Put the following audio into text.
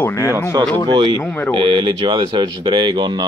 Io non so se voi leggevate Savage Dragon.